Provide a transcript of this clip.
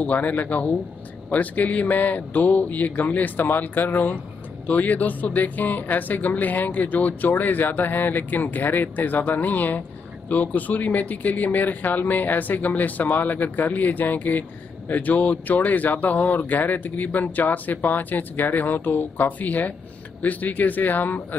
उगाने लगा हूँ और इसके लिए मैं दो ये गमले इस्तेमाल कर रहा हूँ। तो ये दोस्तों देखें, ऐसे गमले हैं कि जो चौड़े ज़्यादा हैं लेकिन गहरे इतने ज़्यादा नहीं हैं। तो कसूरी मेथी के लिए मेरे ख़्याल में ऐसे गमले इस्तेमाल अगर कर लिए जाएँ कि जो चौड़े ज़्यादा हों और गहरे तकरीबन 4 से 5 इंच गहरे हों तो काफ़ी है। तो इस तरीके से हम